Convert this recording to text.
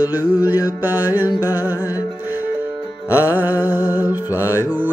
Hallelujah, by and by. I'll fly away.